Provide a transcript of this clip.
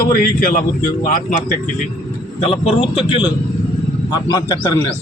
ही केला उद्योग, आत्महत्या केली, त्याला प्रवृत्त केलं आत्महत्या करण्यास.